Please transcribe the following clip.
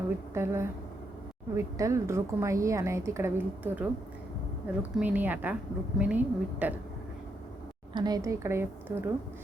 విఠల్ రుకుమయి అని అయితే ఇక్కడ పిలుస్తుర్రు. రుక్మిణి అట, రుక్మిణి విఠల్ అని అయితే ఇక్కడ చెప్తుర్రు.